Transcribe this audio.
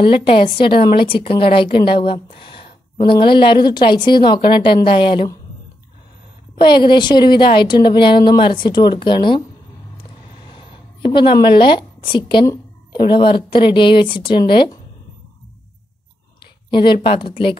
നല്ല ടേസ്റ്റായിട്ട് നമ്മളെ ചിക്കൻ കടായിക്ക് ഉണ്ടാവുക. അപ്പോൾ നിങ്ങളെല്ലാവരും ഇത് ട്രൈ ചെയ്ത് നോക്കണം കേട്ടോ എന്തായാലും. അപ്പോൾ ഏകദേശം ഒരുവിധം ആയിട്ടുണ്ട്. അപ്പോൾ ഞാനൊന്ന് മറിച്ചിട്ട് കൊടുക്കുകയാണ്. ഇപ്പോൾ നമ്മളുടെ ചിക്കൻ ഇവിടെ വറുത്ത് റെഡിയായി വെച്ചിട്ടുണ്ട്. ഇതൊരു പാത്രത്തിലേക്ക്